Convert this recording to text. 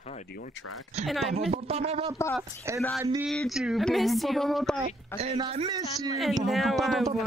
Hi, do you want to track? And I need you. I miss you. And I miss you. And now I